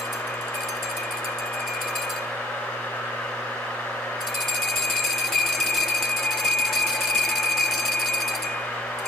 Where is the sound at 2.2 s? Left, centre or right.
Centre.